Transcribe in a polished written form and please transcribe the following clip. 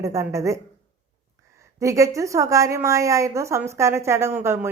കണ്ടത്. തികച്ചും സ്വകാര്യമായായിരുന്നു സംസ്കാര ചടങ്ങുകൾ.